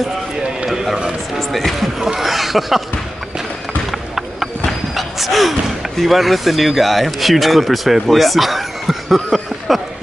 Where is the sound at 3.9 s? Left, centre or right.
Centre.